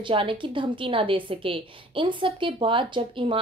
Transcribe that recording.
जाने की धमकी ना दे सके। इन सब के बाद जब।